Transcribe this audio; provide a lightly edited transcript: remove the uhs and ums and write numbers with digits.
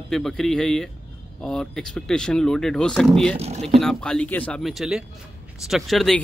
पे बकरी है ये और एक्सपेक्टेशन लोडेड हो सकती है, लेकिन आप खाली के हिसाब में चले। स्ट्रक्चर देख।